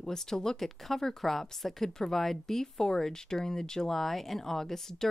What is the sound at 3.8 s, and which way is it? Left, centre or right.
Speech, centre.